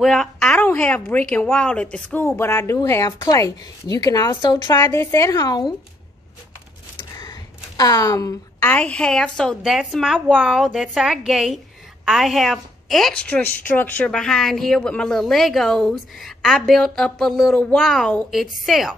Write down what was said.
Well, I don't have brick and wall at the school, but I do have clay. You can also try this at home. So that's my wall, that's our gate. I have extra structure behind here with my little Legos. I built up a little wall itself.